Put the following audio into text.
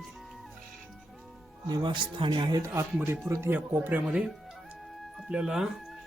निवासस्थाने आहेत. आतमध्ये परत या कोपऱ्यामध्ये आपल्याला.